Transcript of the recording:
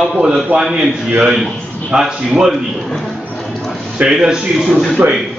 过的观念题而已。啊，请问你，谁的叙述是对的？